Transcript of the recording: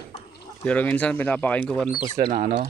Pero minsan pinapakain ko pa rin po sila ng ano,